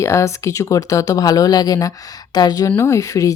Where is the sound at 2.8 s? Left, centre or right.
Left.